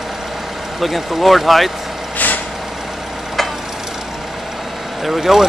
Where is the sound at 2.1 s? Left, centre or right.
Left.